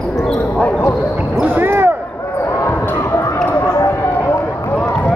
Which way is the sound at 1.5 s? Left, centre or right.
Right.